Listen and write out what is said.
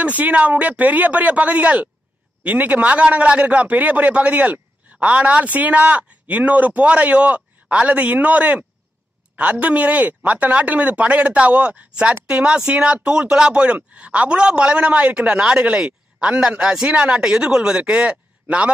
சீனாவுடைய பெரிய பெரிய பகுதிகள் இன்னைக்கு மாகாணங்களாக இருக்கலாம், பெரிய பெரிய பகுதிகள். ஆனால் சீனா இன்னொரு போரையோ அல்லது இன்னொரு அத்துமீறி மற்ற நாட்டின் மீது படையெடுத்தாவோ சத்தியமா சீனா தூள் தூளா போயிடும். அவ்வளோ பலவீனமா இருக்கின்ற நாடுகளை அந்த சீனா நாட்டை எதிர்கொள்வதற்கு நாம.